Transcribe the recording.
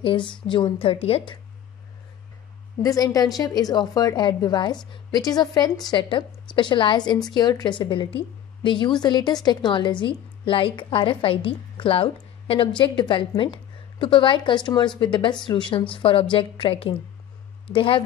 Is June 30th. This internship is offered at Bewice, which is a French setup specialized in secure traceability. They use the latest technology like RFID, cloud, and object development to provide customers with the best solutions for object tracking. They have